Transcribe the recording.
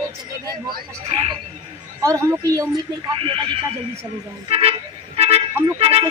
चले गए, बहुत कष्ट है। और हम लोग को ये उम्मीद नहीं था कि नेताजी इतना जल्दी चले जाएंगे। हम लोग कैसे।